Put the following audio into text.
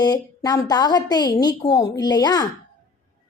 நாம் தாகத்தை நீக்குவோம் இல்லையா?